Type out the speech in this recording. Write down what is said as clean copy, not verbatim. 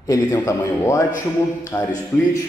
Ele tem um tamanho ótimo, área split.